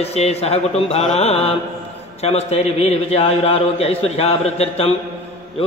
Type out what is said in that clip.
सह कुटुम्बानां क्षमस्थैर्वीर्विजयायुरारोग्य ऐश्वर्याभिवृद्ध्यर्थं।